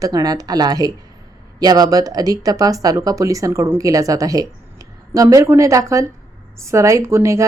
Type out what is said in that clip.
करण्यात आला आहे. याबाबत अधिक तपास तालुका पोलिसांकडून केला जात आहे. गंभीर गुन्हे दाखल. सराईत गुन्हेगार.